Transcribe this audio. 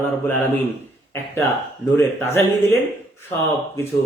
রাব্বুল আলামিন একটা নূরের তাজাল্লি দিলেন, সব কিছু।